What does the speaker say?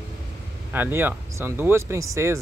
Ali, ó, são duas princesas.